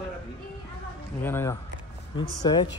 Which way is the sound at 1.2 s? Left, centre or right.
Centre.